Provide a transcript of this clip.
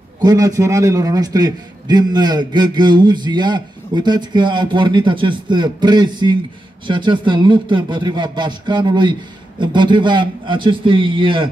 Conaționalelor noștri din Găgăuzia. Uitați că au pornit acest pressing și această luptă împotriva Bașcanului, împotriva acestei